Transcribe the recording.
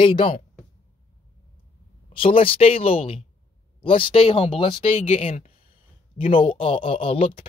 They don't. So let's stay lowly. Let's stay humble. Let's stay getting, you know, looked